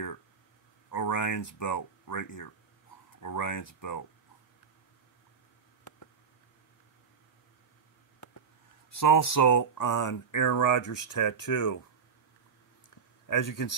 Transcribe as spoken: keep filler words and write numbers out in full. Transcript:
Here, Orion's belt, right here. Orion's belt. It's also on Aaron Rodgers' tattoo. As you can